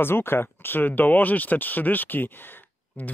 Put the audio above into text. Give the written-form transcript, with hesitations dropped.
Bazukę, czy dołożyć te trzy dyszki.